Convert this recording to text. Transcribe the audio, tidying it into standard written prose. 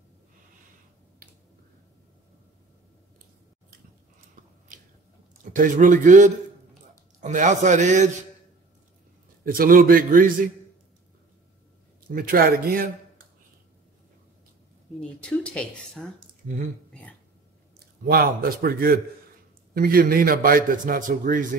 It tastes really good. On the outside edge, it's a little bit greasy. Let me try it again. You need two tastes, huh? Mm-hmm. Yeah. Wow, that's pretty good. Let me give Nina a bite that's not so greasy.